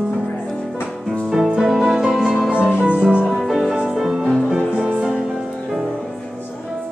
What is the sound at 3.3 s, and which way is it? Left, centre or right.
Music, centre.